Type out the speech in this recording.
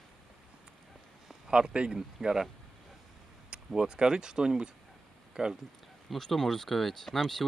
Хартейген гора. Вот, скажите что-нибудь каждый. Ну что можно сказать? Нам сегодня.